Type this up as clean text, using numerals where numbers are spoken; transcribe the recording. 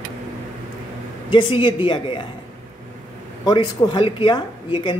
जैसे ये दिया गया है और इसको हल किया, ये